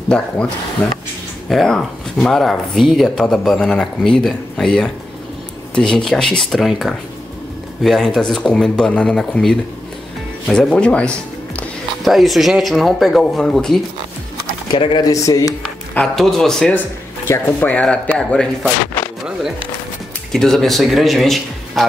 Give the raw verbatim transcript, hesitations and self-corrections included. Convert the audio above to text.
Dá conta, né? É uma maravilha a tal da banana na comida. Aí é. Tem gente que acha estranho, cara, ver a gente às vezes comendo banana na comida. Mas é bom demais. Então é isso, gente. Nós vamos pegar o rango aqui. Quero agradecer aí a todos vocês que acompanharam até agora a gente fazendo o rango, né? Que Deus abençoe grandemente a